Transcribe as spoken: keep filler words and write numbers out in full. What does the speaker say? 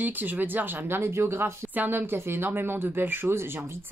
Je veux dire, j'aime bien les biographies. C'est un homme qui a fait énormément de belles choses, j'ai envie de